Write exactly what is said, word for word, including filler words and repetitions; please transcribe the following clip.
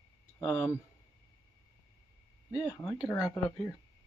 Um, yeah, I'm gonna wrap it up here.